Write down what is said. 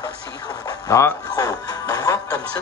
Đó.